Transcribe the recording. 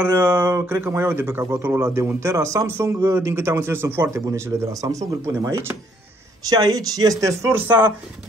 Cred că mai iau de pe calculatorul ăla de 1 tera Samsung, din câte am înțeles sunt foarte bune cele de la Samsung, îl punem aici. Și aici este sursa.